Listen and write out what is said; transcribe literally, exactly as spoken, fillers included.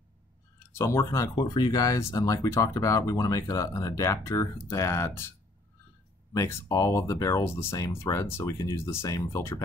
So I'm working on a quote for you guys, and like we talked about, we want to make a, an adapter that makes all of the barrels the same thread so we can use the same filter.